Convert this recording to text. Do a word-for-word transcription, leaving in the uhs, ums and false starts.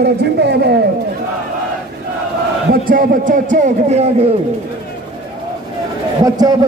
जिंदाबाद। बच्चा बच्चा झोंक देंगे, बच्चा।